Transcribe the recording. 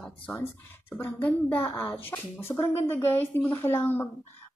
Watsons. Sobrang ganda at sobrang ganda, guys. Di mo na kailangang